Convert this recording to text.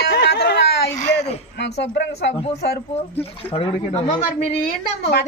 మాత్రం ఇది లేదు మాకు, శుభ్రంగా సబ్బు సరుపు. అమ్మ, మరి మీరు ఏంటమ్మా?